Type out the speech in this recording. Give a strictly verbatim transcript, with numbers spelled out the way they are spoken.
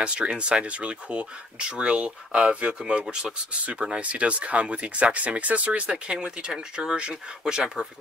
Master inside his really cool drill uh, vehicle mode, which looks super nice. He does come with the exact same accessories that came with the Technotron version, which I'm perfectly